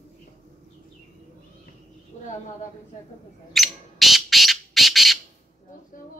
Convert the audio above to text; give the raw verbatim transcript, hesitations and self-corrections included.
पूरा हमारा अपनी साइकिल पे।